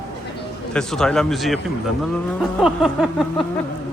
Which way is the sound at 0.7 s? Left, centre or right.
Centre.